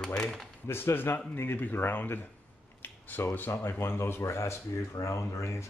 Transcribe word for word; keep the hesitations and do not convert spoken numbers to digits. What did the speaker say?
Way. This does not need to be grounded, so it's not like one of those where it has to be a ground or anything.